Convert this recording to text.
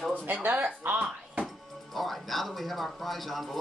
Another I. All right, now that we have our prize envelope.